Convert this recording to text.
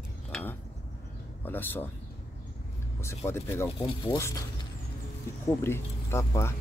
Tá? Olha só. Você pode pegar o composto e cobrir, tapar.